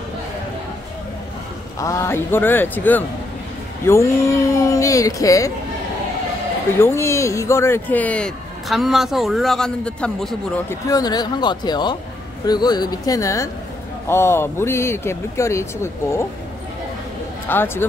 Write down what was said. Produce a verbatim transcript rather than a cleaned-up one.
아, 이거를 지금 용이 이렇게 그 용이 이거를 이렇게 감아서 올라가는 듯한 모습으로 이렇게 표현을 한 것 같아요. 그리고 여기 밑에는 어, 물이 이렇게 물결이 치고 있고, 아, 지금.